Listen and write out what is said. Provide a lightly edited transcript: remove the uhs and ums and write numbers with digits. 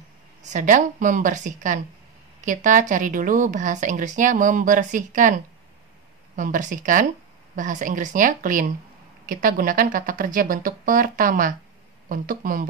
Sedang membersihkan. Kita cari dulu bahasa Inggrisnya membersihkan. Membersihkan, bahasa Inggrisnya clean. Kita gunakan kata kerja bentuk pertama untuk membuat.